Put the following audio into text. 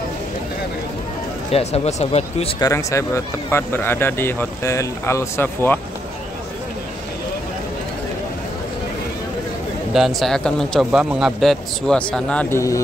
Ya sahabat-sahabatku, sekarang saya tepat berada di Hotel Al-Safwa. Dan saya akan mencoba mengupdate suasana di